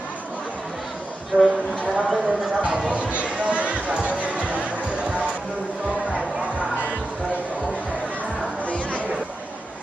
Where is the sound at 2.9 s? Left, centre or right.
Right.